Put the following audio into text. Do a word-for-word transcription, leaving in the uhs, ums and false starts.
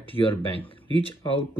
Your bank. Reach out to.